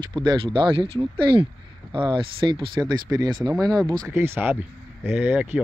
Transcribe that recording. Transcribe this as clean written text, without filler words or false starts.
Puder ajudar, a gente não tem 100% da experiência não, mas nós busca quem sabe. É aqui, ó.